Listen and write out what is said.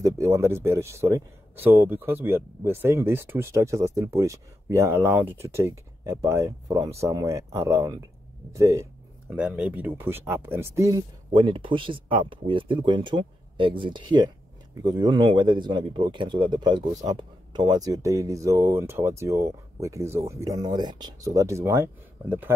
The one that is bearish, sorry. So because we're saying these two structures are still bullish, we are allowed to take a buy from somewhere around there, and then maybe it will push up. And still, when it pushes up, we are still going to exit here, because we don't know whether it's going to be broken so that the price goes up towards your daily zone, towards your weekly zone. We don't know that. So that is why when the price